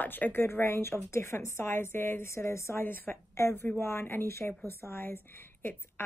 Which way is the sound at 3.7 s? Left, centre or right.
Left.